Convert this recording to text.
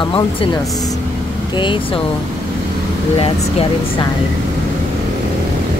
Mountainous. Okay, so let's get inside.